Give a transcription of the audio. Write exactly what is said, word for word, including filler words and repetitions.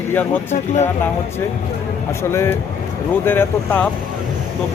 Clear হচ্ছে কি না না হচ্ছে। আসলে রোদের এত তাপ। তো।